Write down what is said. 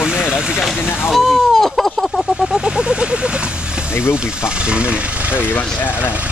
On there, though, if he goes in that hole, he will be fucked in a minute. I tell you, you won't get out of that.